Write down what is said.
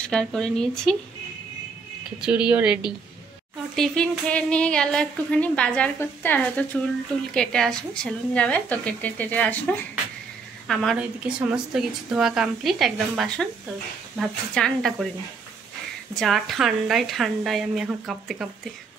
পরিষ্কার করে নিয়েছি, খিচুড়িও রেডি। ও টিফিন খেয়ে নিয়ে গেল একটুখানি বাজার করতে, আর হয়তো চুল টুল কেটে আসবে, সেলুন যাবে তো কেটে টেটে আসবে। আমার ওইদিকে সমস্ত কিছু ধোয়া কমপ্লিট, একদম বাসন। তো ভাবছি চানটা করে নিই, যা ঠান্ডায় ঠান্ডায় আমি এখন কাঁপতে কাঁপতে।